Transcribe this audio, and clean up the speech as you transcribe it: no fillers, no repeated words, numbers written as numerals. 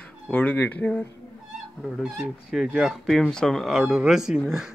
وړوکی ډرایور. وړوکی چې خپې هم سم اړ رسي نه.